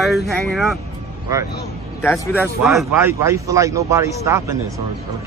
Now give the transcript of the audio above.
Hanging up. Right. That's where that's from. Why you feel like nobody's stopping this or